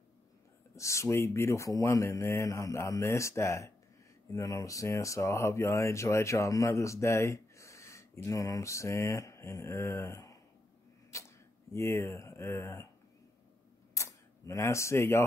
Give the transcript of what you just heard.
Sweet, beautiful woman, man. I miss that. You know what I'm saying? So I hope y'all enjoyed y'all Mother's Day. You know what I'm saying? And, yeah, man, I said y'all.